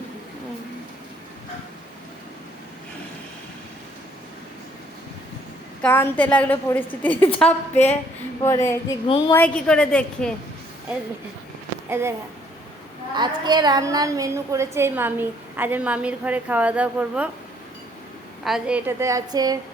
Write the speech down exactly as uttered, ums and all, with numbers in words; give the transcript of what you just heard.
কানতে লাগলো পরিস্থিতি চাপে পড়ে যে ঘুমায় কি করে দেখে। এ দেখা, আজকে রান্নার মেনু করেছে এই মামি। আজ আমি মামির ঘরে খাওয়া দাওয়া করবো। আজ এটাতে আছে।